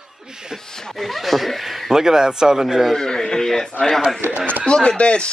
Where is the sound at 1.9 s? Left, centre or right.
Centre.